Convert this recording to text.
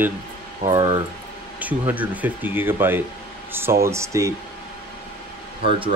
Our 250 gigabyte solid state hard drive.